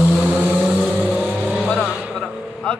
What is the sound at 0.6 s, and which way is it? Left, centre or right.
Vehicle, centre.